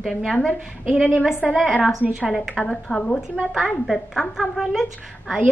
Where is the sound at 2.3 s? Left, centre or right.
Centre.